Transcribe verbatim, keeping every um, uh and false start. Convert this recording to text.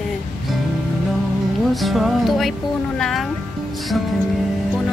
Ito ay puno ng Something. Puno.